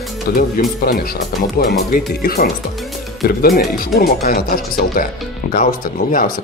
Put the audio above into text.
Todėl jums praneša apie matuojamą greitį iš anksto. Pirkdami iš urmokaina.lt gausite naujausią.